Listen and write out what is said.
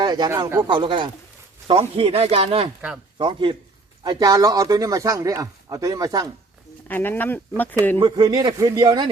อาจารย์เอาคุกเข่าลงกันนะ2 ขีดนะอาจารย์นะ ครับ 2 ขีด อาจารย์ลองเอาตัวนี้มาชั่งดิอ่ะเอาตัวนี้มาชั่ง อันนั้นน้ำเมื่อคืน เมื่อคืนนี้นะคืนเดียวนะ